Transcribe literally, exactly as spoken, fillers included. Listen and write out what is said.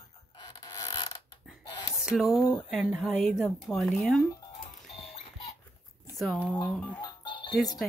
Slow and high the volume. So this time.